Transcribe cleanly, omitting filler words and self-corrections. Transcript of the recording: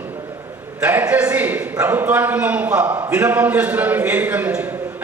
దయచేసి ప్రభుత్వానికి మేము ఒక విన్నపం చేస్తున్నాం ఈ వేదిక నుంచి.